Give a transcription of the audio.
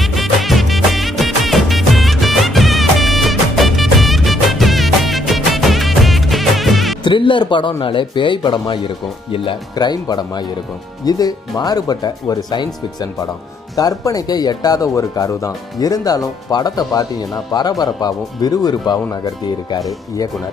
Thriller படம்னாலே பேய் படமா இருக்கும், இல்ல கிரைம் படமா இருக்கும். இது மாறுபட்ட ஒரு சயின்ஸ் ஃபிக்ஷன் படம். கற்பனைக்கே எட்டாத ஒரு கருதான். இருந்தாலும் படத்தை பார்த்தீங்கன்னா பரபரப்பாகவும் விறுவிறுப்பாகவும் நகர்த்தி இருக்காரு இயக்குனர்.